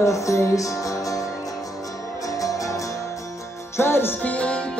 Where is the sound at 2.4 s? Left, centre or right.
Left.